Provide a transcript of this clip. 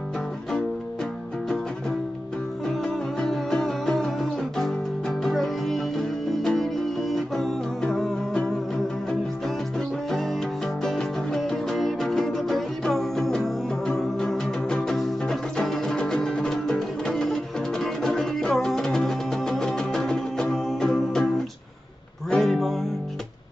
Brady Bunch. That's the way we became the Brady Bunch. That's the way we became the Brady Bunch. Brady Bunch.